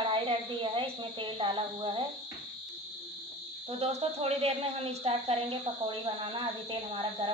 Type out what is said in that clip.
कढ़ाई रख दिया है, इसमें तेल डाला हुआ है। तो दोस्तों थोड़ी देर में हम स्टार्ट करेंगे पकौड़ी बनाना। अभी तेल हमारा गर्म।